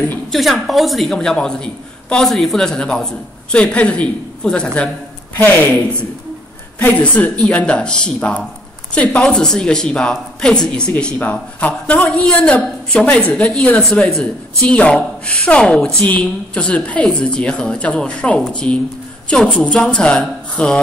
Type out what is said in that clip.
体，就像孢子体，干嘛叫孢子体？孢子体负责产生孢子，所以配子体负责产生配子，配子是 EN 的细胞，所以孢子是一个细胞，配子也是一个细胞。好，然后 EN 的雄配子跟 EN 的雌配子经由受精，就是配子结合，叫做受精，就组装成合。